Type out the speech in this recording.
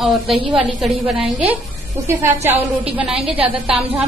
और दही वाली कढ़ी बनाएंगे, उसके साथ चावल रोटी बनाएंगे। ज्यादा तामझाम।